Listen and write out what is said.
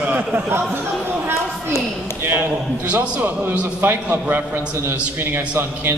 Also the Full House theme. Yeah. There's also a Fight Club reference in a screening I saw in Kansas.